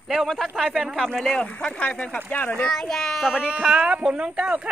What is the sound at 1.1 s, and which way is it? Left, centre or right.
Speech, centre.